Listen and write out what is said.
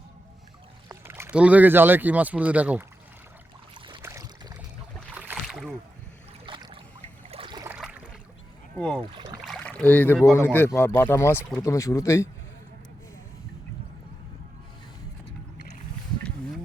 তোলো দেখে জালে কি মাছ পড়েছে দেখো। ও। এই যে বৌনিতে বাটা মাছ প্রথমে শুরুতেই।